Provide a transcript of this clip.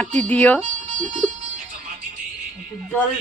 মাটি দিও। জল।